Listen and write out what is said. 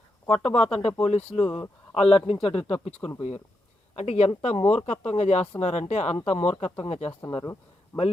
కొట్టబోతుంటే పోలీసులు వాళ్ళు అటు నుంచి అటు తప్పించుకొని పోయారు. అంటే ఎంత మూర్ఖత్వంగా చేస్తున్నారంటే అంత మూర్ఖత్వంగా చేస్తున్నారు. మళ్ళీ.